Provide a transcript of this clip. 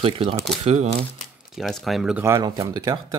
Avec le Dracaufeu, hein, qui reste quand même le Graal en termes de cartes.